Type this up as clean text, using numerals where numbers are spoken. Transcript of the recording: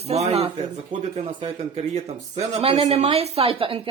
Все Маєте, знати. Заходите на сайт НКРЄ, там все написано. У мене немає сайта.